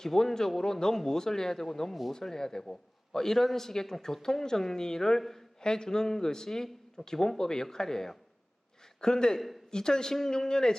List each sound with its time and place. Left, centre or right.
0.0 s a man's voice: centre
1.9 s speech: centre
2.1 s a man's voice: centre